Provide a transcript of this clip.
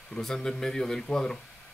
Cruzando en medio del cuadro.